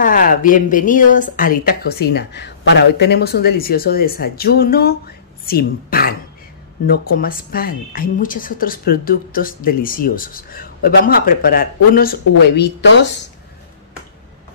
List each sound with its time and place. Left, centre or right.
0.0 s a woman's voice: left